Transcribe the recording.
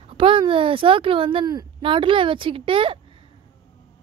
அப்புறம் அந்த சர்க்கிள் வந்து நடுவில் வச்சுக்கிட்டு.